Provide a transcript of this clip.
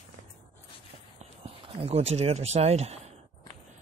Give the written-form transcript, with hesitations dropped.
I'll go to the other side.